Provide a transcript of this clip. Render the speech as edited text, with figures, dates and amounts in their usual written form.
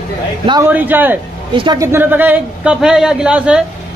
नागौरी चाय। इसका कितने रुपए का एक कप है या गिलास है?